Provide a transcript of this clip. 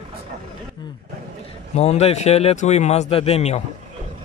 Моундай фиолетовый Mazda Demio.